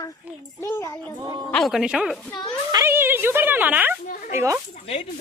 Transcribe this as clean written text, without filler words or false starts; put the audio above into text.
ఒక నిమిషం. అరే, ఇది చూపెడదాం నానా. ఇగో.